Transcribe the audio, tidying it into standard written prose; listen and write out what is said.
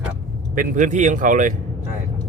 ครับ เป็นพื้นที่ของเขาเลย ใช่ครับ